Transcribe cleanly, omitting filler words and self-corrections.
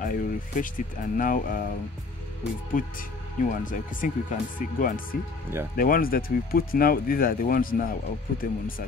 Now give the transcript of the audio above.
I refreshed it, and now we've put new ones. I think we can see, go and see. Yeah. The ones that we put now, these are the ones now. I'll put them on.